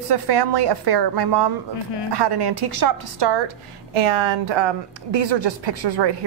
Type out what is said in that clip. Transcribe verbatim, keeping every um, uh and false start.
It's a family affair. My mom mm-hmm. had an antique shop to start, and um, these are just pictures right here.